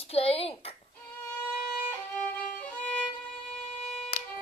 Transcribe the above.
Playing.